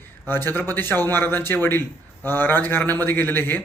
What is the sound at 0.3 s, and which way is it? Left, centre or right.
Speech, left.